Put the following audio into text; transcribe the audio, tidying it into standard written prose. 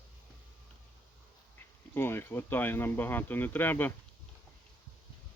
Ой, хватає, нам багато не треба.